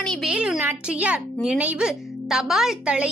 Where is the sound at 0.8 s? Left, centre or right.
Right.